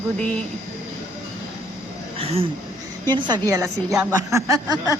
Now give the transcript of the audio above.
Gudi. Yun sa Via La Siliama.